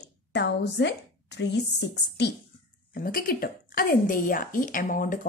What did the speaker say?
1360 നമുക്ക് കിട്ടും. അതെന്ത് ചെയ്യുക? ഈ എമൗണ്ട്.